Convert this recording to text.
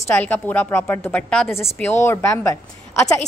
Style का पूरा proper dupatta. This is pure Bamberg. अच्छा।